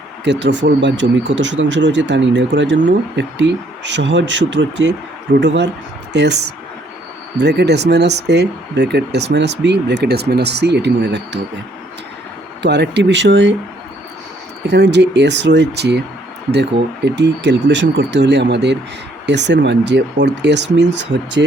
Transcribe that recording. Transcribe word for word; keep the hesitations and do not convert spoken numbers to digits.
ক্ষেত্রফল বা জমি কত শতাংশ রয়েছে তা নির্ণয় করার জন্য একটি সহজ সূত্র হচ্ছে root over S bracket S minus A bracket S minus B bracket S minus C, এটি মনে রাখতে হবে। তো আরেকটি বিষয়, এখানে যে এস রয়েছে, দেখো, এটি ক্যালকুলেশন করতে হলে আমাদের এস এর মান যে এস মিনস হচ্ছে।